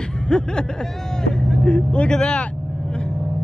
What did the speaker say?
Look at that.